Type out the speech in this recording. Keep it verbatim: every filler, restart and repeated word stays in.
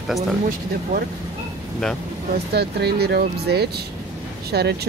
Asta. Un mușchi de porc. Da. Costă trei lire optzeci și are.